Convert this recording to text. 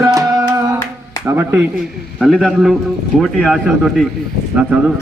కాబట్టి తల్లిదండ్రులు కోటి ఆశలతోటి నా చదువు.